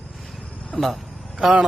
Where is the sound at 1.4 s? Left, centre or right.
Centre.